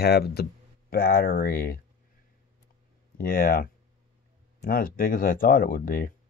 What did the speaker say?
Have the battery. Yeah, not as big as I thought it would be.